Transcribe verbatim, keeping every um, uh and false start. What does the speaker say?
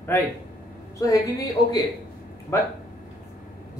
Right? চ' সেইখিনি okay, but.